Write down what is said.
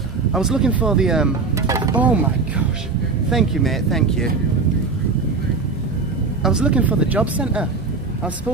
I was looking for the, oh my gosh. Thank you, mate, thank you. I was looking for the job centre. I was supposed